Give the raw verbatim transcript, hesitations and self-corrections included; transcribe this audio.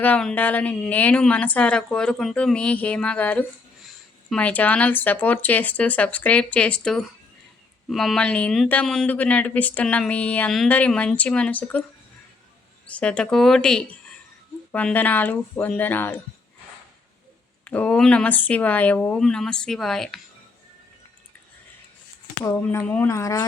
ఉండాలని నేను మనసారా కోరుకుంటూ మీ హేమ గారు. My channel support చేస్తూ, సబ్స్క్రైబ్ చేస్తూ మమ్మల్ని ఇంత ముందుకు నడిపిస్తున్న మీ అందరి మంచి మనసుకు శతకోటి వందనాలు, వందనాలు. ఓం నమ శివాయ, ఓం నమ శివాయ, ఓం నమో నారాయణ.